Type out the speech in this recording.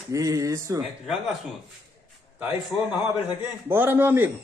Isso. Entra já no assunto. Tá aí, forma, vamos abrir isso aqui? Bora, meu amigo.